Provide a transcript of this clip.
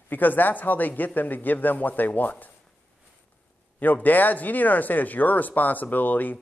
Because that's how they get them to give them what they want. You know, dads, you need to understand it's your responsibility.